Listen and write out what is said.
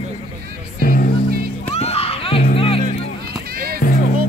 Nice, nice.